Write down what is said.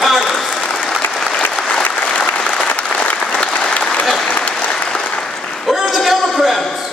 Congress. Where are the Democrats?